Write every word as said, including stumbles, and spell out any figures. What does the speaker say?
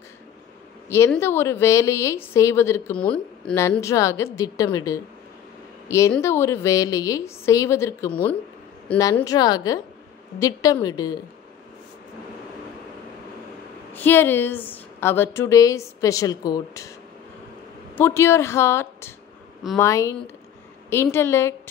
எந்த ஒரு வேலையை செய்வதற்கு முன் நன்றாக திட்டமிடு. எந்த ஒரு வேலையை செய்வதற்கு முன் நன்றாக திட்டமிடு. Here is our today's special quote. Put your heart, mind, intellect.